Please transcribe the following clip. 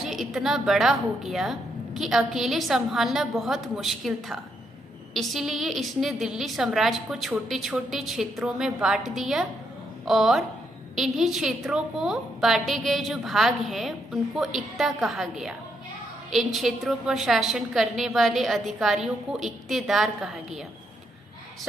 इतना बड़ा हो गया कि अकेले संभालना बहुत मुश्किल था, इसीलिए इसने दिल्ली साम्राज्य को छोटे छोटे क्षेत्रों में बांट दिया और इन्हीं क्षेत्रों को बांटे गए जो भाग हैं उनको इक्ता कहा गया। इन क्षेत्रों पर शासन करने वाले अधिकारियों को इक्तेदार कहा गया।